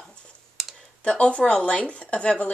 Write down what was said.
The overall length of